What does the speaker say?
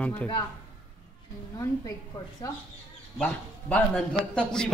ಮಗ, ಇನ್ನೊಂದು ಪೆಗ್ ಕೊಡ್ಸೋ. ಬಾ ಬಾ, ನನ್ ರಕ್ತ ಕುಡಿ.